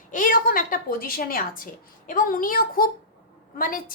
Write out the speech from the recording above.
এইরকম একটা পজিশনে আছে এবং উনিও খুব মানে।